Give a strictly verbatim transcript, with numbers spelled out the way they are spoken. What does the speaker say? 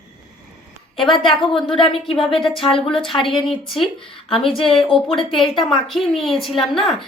এবার দেখো বন্ধুরা, আমি কিভাবে এটা ছালগুলো ছাড়িয়ে নিচ্ছি। আমি যে ওপরে তেলটা মাখিয়ে নিয়েছিলাম না।